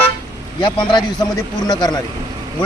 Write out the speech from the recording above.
या 15 दिवसामध्ये पूर्ण करणार आहे.